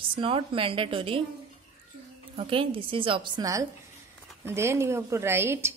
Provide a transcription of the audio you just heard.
It's not mandatory. Okay, this is optional. Then you have to write.